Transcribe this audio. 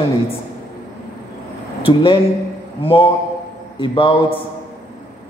To learn more about.